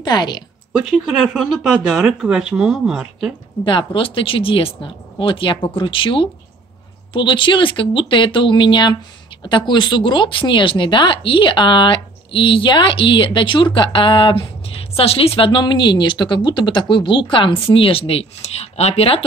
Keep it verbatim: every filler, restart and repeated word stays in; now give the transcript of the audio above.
Комментариях. Очень хорошо на подарок к восьмому марта. Да, просто чудесно. Вот я покручу. Получилось, как будто это у меня такой сугроб снежный, да, и, а, и я, и дочурка а, сошлись в одном мнении, что как будто бы такой вулкан снежный. Оператор.